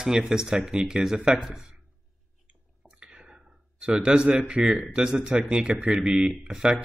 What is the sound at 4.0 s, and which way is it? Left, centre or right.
Speech, centre.